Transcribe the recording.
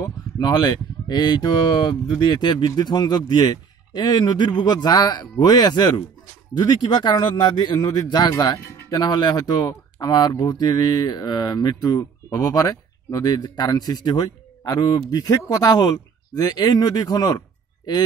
নহ'লে এইটো যদি এতিয়া বিদ্যুৎ সংযোগ দিয়ে, এই নদীৰ বুকত যা গৈ আছে আৰু যদি কিবা কাৰণত নদীত জাহ যায়, তেনেহ'লে হয়তো আমাৰ বহুতৰে মৃত্যু হ'ব পাৰে নদীত কাৰেণ্ট সৃষ্টি হৈ। আৰু বিশেষ কথা হ'ল যে এই নদীখনৰ এই।